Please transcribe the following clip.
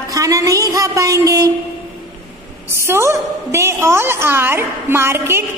खाना नहीं खा पाएंगे। So they all are market.